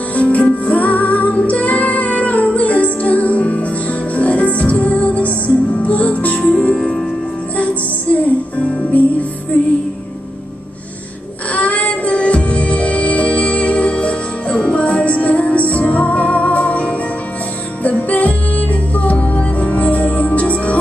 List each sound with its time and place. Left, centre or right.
0.1 s music: left
6.7 s music: centre
7.5 s music: left
11.5 s music: left